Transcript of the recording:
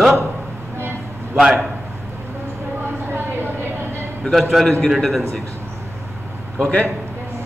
No? Yes. Why? Because 12 is greater than 6. Okay? Yes.